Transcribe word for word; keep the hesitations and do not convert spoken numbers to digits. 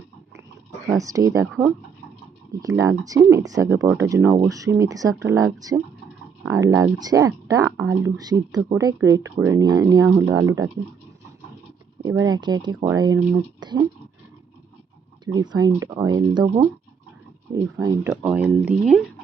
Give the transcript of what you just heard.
ফার্স্টেই দেখো কী কী লাগছে মেথি শাকের পরোটার জন্য। অবশ্যই মেথি শাকটা লাগছে, আর লাগছে একটা আলু সিদ্ধ করে গ্রেট করে নেওয়া নেওয়া হলো আলুটাকে। এবার একে একে কড়াইয়ের মধ্যে রিফাইন্ড অয়েল দেবো। রিফাইন্ড অয়েল দিয়ে।